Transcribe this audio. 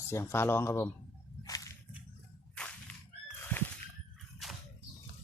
เสียงฟ้าร้องครับผม